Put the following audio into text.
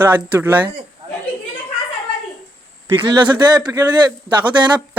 आधी तुटलाय. पिकलेलं असेल ते, पिकलेलं ते दाखवतोय ना.